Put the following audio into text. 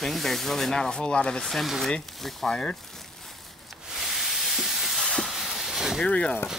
There's really not a whole lot of assembly required. So here we go.